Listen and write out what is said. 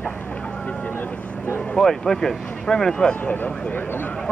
Boys, Lucas, 3 minutes left.